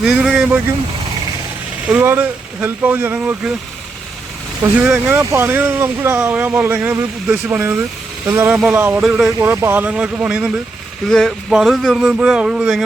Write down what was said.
വീതി കഴിയുമ്പോഴേക്കും ഒരുപാട് ഹെൽപ്പാവും ജനങ്ങൾക്ക്. പക്ഷേ ഇവരെങ്ങനെ പണിയണമെന്ന് നമുക്ക് അറിയാൻ പാടില്ല. എങ്ങനെ ഇവർ ഉദ്ദേശിച്ച് പണിയുന്നത് എന്നറിയാൻ പാടില്ല. അവിടെ ഇവിടെ കുറേ പാലങ്ങളൊക്കെ പണിയുന്നുണ്ട്. ഇത് പണിത് തീർന്നു വരുമ്പോഴേ അറിയുള്ളൂ.